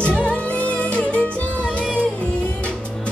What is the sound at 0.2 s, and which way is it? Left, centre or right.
Music, left.